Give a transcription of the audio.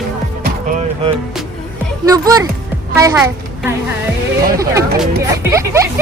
Hi hi. Nupur hi hi. Hi hi.